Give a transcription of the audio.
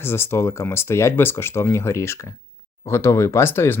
За столиками стоять безкоштовні горішки. Готовою пастою з